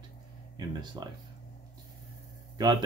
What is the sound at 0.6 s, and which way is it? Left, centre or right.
Speech, centre.